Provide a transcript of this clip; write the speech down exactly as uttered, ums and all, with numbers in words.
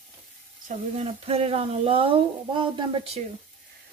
So we're gonna put it on a low, well, number two.